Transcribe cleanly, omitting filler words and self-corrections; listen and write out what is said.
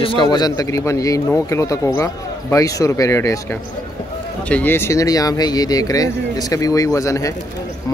इसका वज़न तकरीबन यही 9 किलो तक होगा, 2200 रुपये रेट है इसका। अच्छा, ये सिंदड़ी आम है, ये देख रहे हैं, इसका भी वही वज़न है।